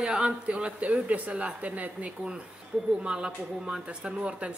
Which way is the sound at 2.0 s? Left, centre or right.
Centre.